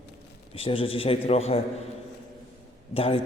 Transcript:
Myślę, że dzisiaj trochę dalej.